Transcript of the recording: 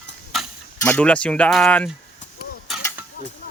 Madulas yung daan.